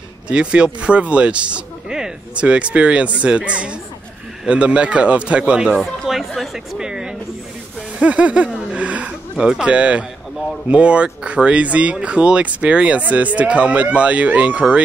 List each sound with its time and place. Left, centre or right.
0.3 s speech: centre
5.8 s chatter: centre
8.0 s speech: centre
8.7 s gasp: centre
10.7 s speech: centre